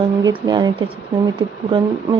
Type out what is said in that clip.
घेतले आणि त्याच्यात मी ते पुरण.